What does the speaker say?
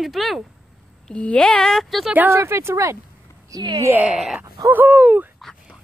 Blue. Yeah. Just like my shirt fades to red. Yeah. Woohoo.